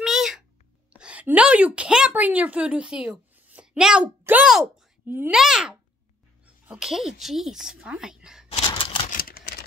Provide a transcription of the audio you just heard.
Me? No, you can't bring your food with you. Now go! Now! Okay, geez, fine.